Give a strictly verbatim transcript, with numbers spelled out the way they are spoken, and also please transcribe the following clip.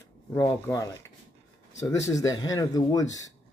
Raw garlic. So this is the hen of the woods.